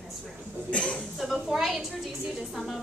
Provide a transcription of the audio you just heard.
This room. So before I introduce you to some of